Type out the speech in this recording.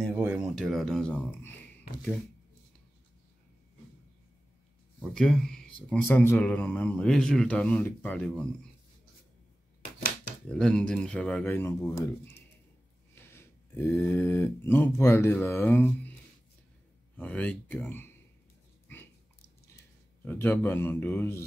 Voye monte ladan zanmanm. Ok. Ok. Se konsa nou sèl nou menm. Rezilta nou li k pale pou nou. E lè nou di nou fè bagay nou pwouve l. E nou prale la avèk Dja ban nou 12.